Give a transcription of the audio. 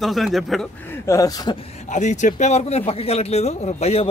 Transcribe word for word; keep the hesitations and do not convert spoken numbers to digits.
Thousand అని చెప్పాడు. అది చెప్పే వరకు నేను పక్కకి వెళ్ళట్లేదు భయ్య.